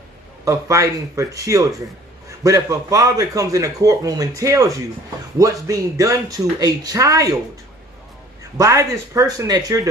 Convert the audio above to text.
Of fighting for children. But if a father comes in a courtroom and tells you what's being done to a child by this person that you're